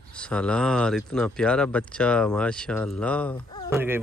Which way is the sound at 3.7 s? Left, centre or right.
Centre.